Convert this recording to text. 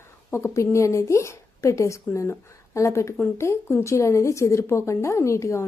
ఒక పిన్ని అనేది పెట్టేసుకున్నాను. అలా పెట్టుకుంటే కుంచీలు అనేది చెదిరిపోకుండా నీట్గా.